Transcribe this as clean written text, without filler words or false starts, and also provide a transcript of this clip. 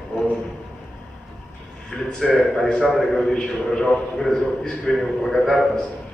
Он в лице Александра Гавриловича выразил искреннюю благодарность.